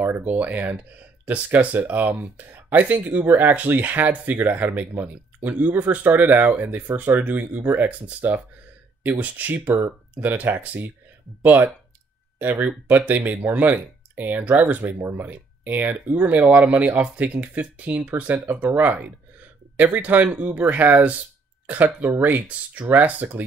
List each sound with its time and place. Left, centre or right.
0.0 s speech: right